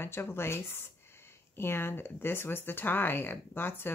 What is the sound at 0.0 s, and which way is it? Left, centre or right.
Speech, left.